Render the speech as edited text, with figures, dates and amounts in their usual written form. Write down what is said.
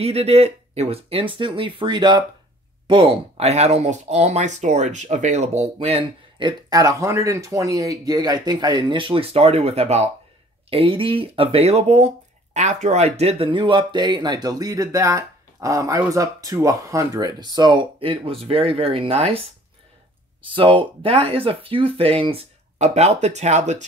It, it was instantly freed up. Boom, I had almost all my storage available. When it at 128 gig, I think I initially started with about 80 available. After I did the new update and I deleted that, I was up to 100. So it was very, very nice. So that is a few things about the Tablet.